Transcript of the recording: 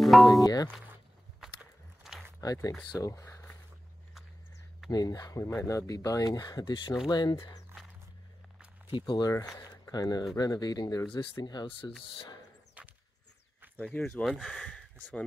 Growing, yeah? I think so. I mean, we might not be buying additional land. People are kind of renovating their existing houses. But here's one. This one.